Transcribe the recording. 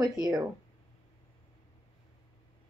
With you?